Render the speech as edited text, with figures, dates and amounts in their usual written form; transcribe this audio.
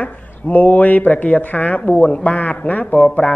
មួយព្រះគាថា4បាទណា ព្រោះប្រើ។